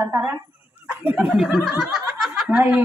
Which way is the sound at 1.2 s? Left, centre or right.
Centre.